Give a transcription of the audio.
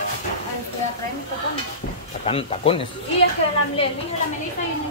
A traer mis tacones. Tacones. Sí, es que le dije a la Melissa y